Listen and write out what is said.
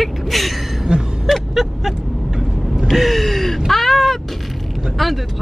Ah 1, 2, 3.